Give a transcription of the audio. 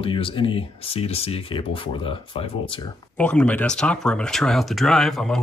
To use any C to C cable for the 5 volts here. Welcome to my desktop where I'm going to try out the drive. I'm on